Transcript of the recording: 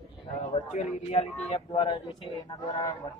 Virtual reality app દ્વારા જે છે એના દ્વારા.